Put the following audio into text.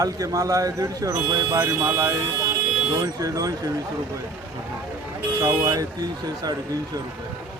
हलके माल आहे 150 रुपये, भारी माल आहे 200, 220 रुपये, साऊ आहे 300, 350 रुपये.